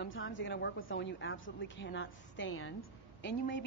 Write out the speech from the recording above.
Sometimes you're going to work with someone you absolutely cannot stand, and you may be